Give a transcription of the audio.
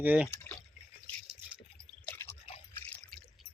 Sige.